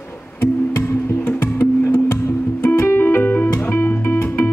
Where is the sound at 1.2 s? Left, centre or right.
Left.